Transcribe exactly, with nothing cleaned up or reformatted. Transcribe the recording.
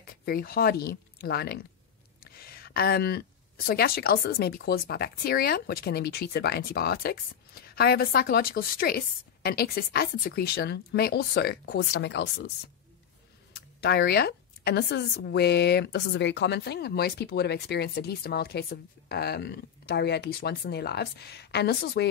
very hardy lining. Um, so gastric ulcers may be caused by bacteria, which can then be treated by antibiotics. However, psychological stress and excess acid secretion may also cause stomach ulcers. Diarrhea, and this is where this is a very common thing. Most people would have experienced at least a mild case of um, diarrhea at least once in their lives. And this is where